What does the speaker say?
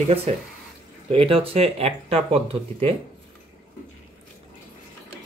ঠিক আছে? তো এটা হচ্ছে একটা পদ্ধতিতে।